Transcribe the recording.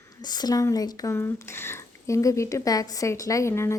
அஸ்ஸலாமு அலைக்கும். எங்கள் வீட்டு பேக் சைடில் என்னென்ன